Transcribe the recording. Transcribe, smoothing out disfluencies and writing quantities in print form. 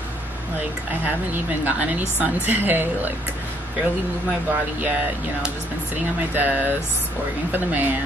Like, I haven't even gotten any sun today. Like, barely moved my body yet, you know, just been sitting on my desk, working for the man.